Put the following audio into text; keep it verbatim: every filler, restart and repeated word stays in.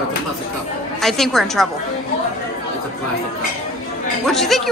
It's a plastic cup. I think we're in trouble. It's a plastic cup. What did you think you